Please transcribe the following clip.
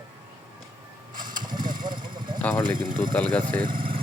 তাহলে কিন্তু তাল গাছের।